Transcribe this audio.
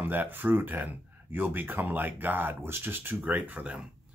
That fruit and you'll become like God was just too great for them.